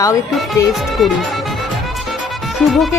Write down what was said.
তাও একটু টেস্ট করি। শুভকে।